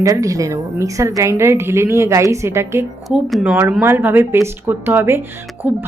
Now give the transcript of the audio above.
ঢেলে নেবো। মিক্সার গ্রাইন্ডারে ঢেলে নিয়ে গাইস এটাকে খুব নর্মালভাবে পেস্ট করতে হবে, খুব।